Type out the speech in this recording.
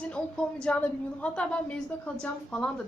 Olup olmayacağını bilmiyordum. Hatta ben mezuna kalacağımı falan da